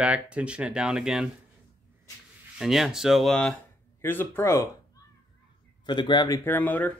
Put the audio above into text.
Back, tension it down again. And yeah, so here's a pro for the Gravity Paramotor.